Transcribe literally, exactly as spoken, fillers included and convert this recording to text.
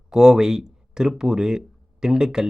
Kovai, Tiruppur, Dindigul.